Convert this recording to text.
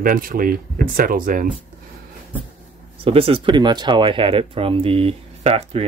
Eventually it settles in. So this is pretty much how I had it from the factory.